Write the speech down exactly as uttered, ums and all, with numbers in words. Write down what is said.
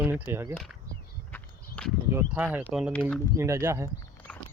નહીં થઈ શકે. જો થાય તો નદી ઈંડા જાહે.